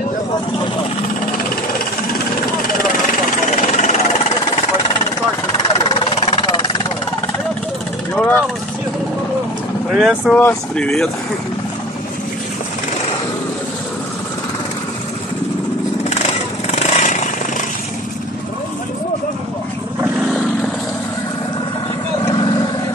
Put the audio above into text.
Юра, приветствую вас. Привет.